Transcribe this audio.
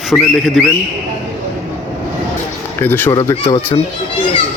অপশনে লিখে দিবেন। এই যে সৌরভ দেখতে পাচ্ছেন।